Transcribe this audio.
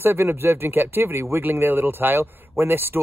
They've been observed in captivity wiggling their little tail when they're